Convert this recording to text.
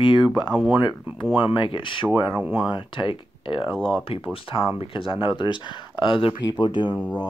But I want to make it short. I don't want to take a lot of people's time because I know there's other people doing.